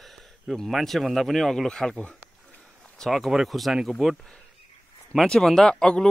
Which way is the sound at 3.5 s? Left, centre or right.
Centre.